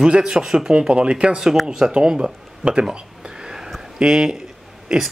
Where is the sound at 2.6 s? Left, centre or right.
Right.